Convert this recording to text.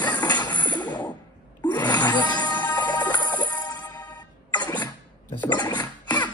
Let's go.